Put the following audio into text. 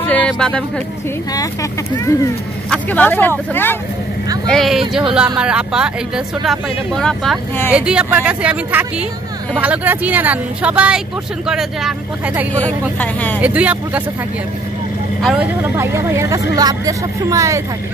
বাদাম খাচ্ছি। আজকে ভালো লাগতেছে না? এই যে হলো আমার আপা, এটা ছোট আপা, এটা বড় আপা। এই দুই আপার কাছে আমি থাকি, তো ভালো করে চিনে নেন। সবাই কোশ্চেন করে যে আমি কোথায় থাকি, কোথায়। হ্যাঁ, এই দুই আপুর কাছে থাকি আমি। আর ওই যে হলো ভাইয়া, ভাইয়ার কাছে হলো আবদের সবসময় থাকে।